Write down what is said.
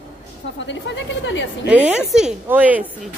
Só falta ele fazer aquele dali assim. Esse ou esse?